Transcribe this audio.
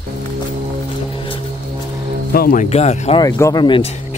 Oh my God. All right, government.